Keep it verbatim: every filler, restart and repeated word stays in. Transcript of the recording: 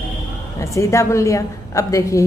सीधा बुन लिया। अब देखिए।